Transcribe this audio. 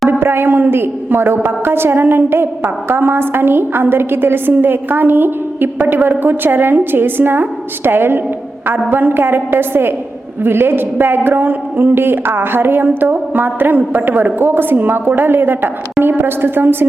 అభిప్రాయం ఉంది. మరో పక్క చరణ్ అంటే పక్కా మాస్ అని అందరికీ తెలిసిందే. కానీ ఇప్పటి వరకు చరణ్ చేసిన స్టైల్ అర్బన్ క్యారెక్టర్సే. విలేజ్ బ్యాక్గ్రౌండ్ ఉండి ఆహార్యంతో మాత్రం ఇప్పటి వరకు ఒక సినిమా కూడా లేదట. కానీ ప్రస్తుతం.